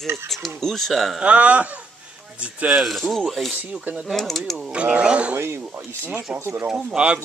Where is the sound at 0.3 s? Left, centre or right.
Centre.